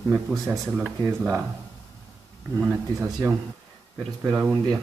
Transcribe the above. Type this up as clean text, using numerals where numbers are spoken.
Me puse a hacer lo que es la monetización, pero espero algún día.